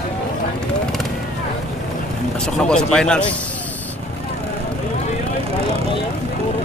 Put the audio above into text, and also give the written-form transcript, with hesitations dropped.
Pasok na po sa finals.